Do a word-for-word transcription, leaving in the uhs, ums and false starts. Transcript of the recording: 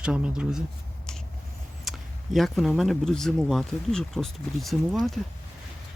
Друзі. Як вони у мене будуть зимувати? Дуже просто будуть зимувати.